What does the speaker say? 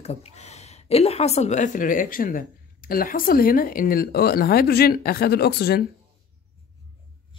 Copper. إيه اللي حصل بقى في ال reaction ده؟ اللي حصل هنا ان الهيدروجين اخذ الأكسجين.